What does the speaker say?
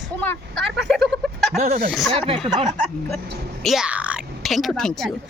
ওমা, কার পাশে? Yeah, thank you, thank you.